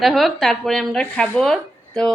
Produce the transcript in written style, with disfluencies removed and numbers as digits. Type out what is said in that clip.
হোক, তারপরে আমরা খাবো। তো।